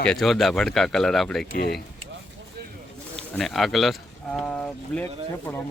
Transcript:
કે જોરદાર ભડકા કલર આપણે કહીએ. અને આ કલર? આ બ્લેક છે પણ.